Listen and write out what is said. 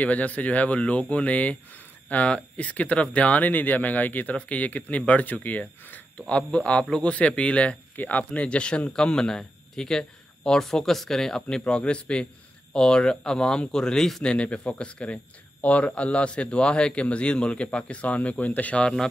की वजह से जो है वो लोगों ने इसकी तरफ ध्यान ही नहीं दिया, महंगाई की तरफ, कि ये कितनी बढ़ चुकी है। तो अब आप लोगों से अपील है कि अपने जश्न कम मनाएं, ठीक है, और फोकस करें अपनी प्रोग्रेस पे और आवाम को रिलीफ़ देने पे फोकस करें। और अल्लाह से दुआ है कि मज़ीद मुल्क पाकिस्तान में कोई इंतशार ना।